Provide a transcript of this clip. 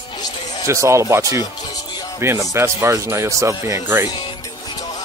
It's just all about you being the best version of yourself, being great.